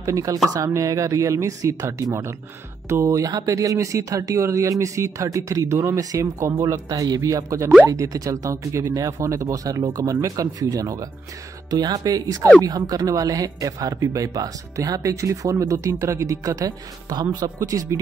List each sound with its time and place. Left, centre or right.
0.0 s speech: right
6.9 s speech: right
17.6 s speech: right